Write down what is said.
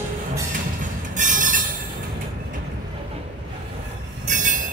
(no speech)